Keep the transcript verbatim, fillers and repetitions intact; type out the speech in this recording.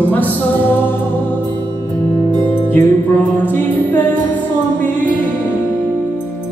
My soul, you brought it back for me.